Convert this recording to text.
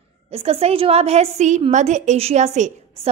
इसका सही जवाब है सी, मध्य एशिया से।